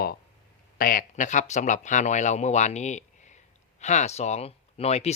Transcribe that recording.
แตกนะครับสำหรับฮานอยเราเมื่อวานนี้ 5-2 นอยพิ